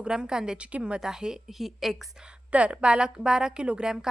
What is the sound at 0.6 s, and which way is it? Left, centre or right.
Speech, right.